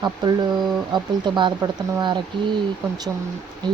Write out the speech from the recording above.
అప్పులతో బాధపడుతున్న వారికి కొంచెం.